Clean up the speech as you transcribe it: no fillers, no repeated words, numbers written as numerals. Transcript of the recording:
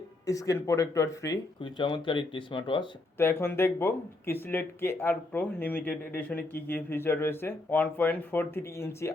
Screen protector free. খুবই চমৎকার একটি স্মার্ট ওয়াচ। তো এখন দেখব কিসলেট KR pro limited এডিশনে কি কি ফিচার রয়েছে। 1.43 ইঞ্চি।